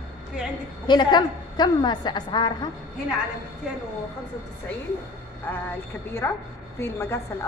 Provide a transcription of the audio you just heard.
في عندك هنا كم اسعارها؟ هنا على 295 الكبيرة، في المقاس.